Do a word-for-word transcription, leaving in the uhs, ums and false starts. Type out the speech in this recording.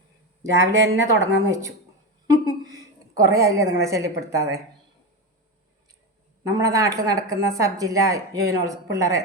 രാവിലെ തന്നെ തുടങ്ങാമെന്ന് വെച്ചു. കുറേ ആയില്ലേ നിങ്ങളെ ശല്യപ്പെടുത്താതെ. നമ്മളെ നാട്ടിൽ നടക്കുന്ന സബ് ജില്ലാ യുവജനോത്സവ പിള്ളേരെ.